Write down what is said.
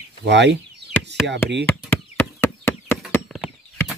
Vai se abrir.